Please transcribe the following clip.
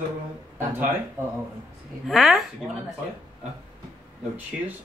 Thai? Oo. Sige. Ha? Sige, Mao na siya. No cheese.